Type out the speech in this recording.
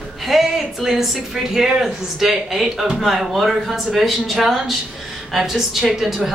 Hey, it's Alena Siegfried here. This is day 8 of my water conservation challenge. I've just checked into a